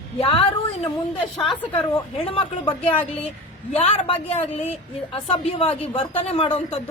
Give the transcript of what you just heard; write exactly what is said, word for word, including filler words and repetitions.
ಯಾರು ಇನ್ನು ಮುಂದೆ ಶಾಸಕರು ಹೆಣ್ಮಕ್ಳ ಬಗ್ಗೆ ಆಗ್ಲಿ, ಯಾರ ಬಗ್ಗೆ ಆಗ್ಲಿ ಈ ಅಸಭ್ಯವಾಗಿ ವರ್ತನೆ ಮಾಡುವಂಥದ್ದು.